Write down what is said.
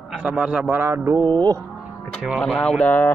Sabar, sabar, aduh. Kecewa. Karena udah.